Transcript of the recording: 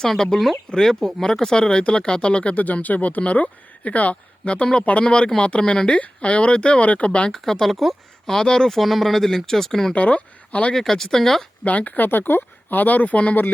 డబ్బులను రేపు మరొకసారి రైతుల ఖాతాలోకి అయితే జమ చేయబోతున్నారు. ఇక గతంలో పడని వారికి మాత్రమేనండి. ఎవరైతే వారి యొక్క బ్యాంక్ ఖాతాలకు ఆధారు, ఫోన్ నెంబర్ అనేది లింక్ చేసుకుని ఉంటారో, అలాగే ఖచ్చితంగా బ్యాంక్ ఖాతాకు ఆధారు, ఫోన్ నెంబర్.